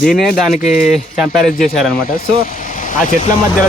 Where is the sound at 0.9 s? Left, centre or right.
Centre.